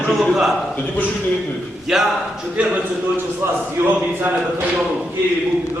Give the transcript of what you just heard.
Провокатор. Тоді почуйте відповідь. Я 14 числа з його бійцями батальйону в Києві був під.